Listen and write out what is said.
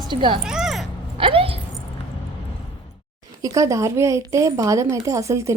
ఫాస్ట్గా. అరే ఇక దార్వి అయితే బాదం అయితే అసలు.